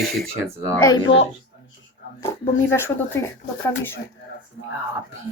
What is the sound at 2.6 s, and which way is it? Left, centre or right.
Speech, centre.